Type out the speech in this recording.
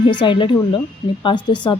हे साईडला ठेवलं आणि 5 ते 7.